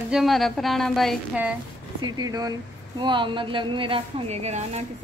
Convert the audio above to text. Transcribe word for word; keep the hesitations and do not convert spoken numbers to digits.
जो हमारा पुराना बाइक है सिटी डोन, वो हम मतलब नुए रखेंगे घर आना किसी।